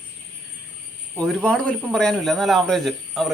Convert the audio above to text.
ഒരുപാട് വലിപ്പം പറയാനുമില്ല, എന്നാൽ ആവറേജ്.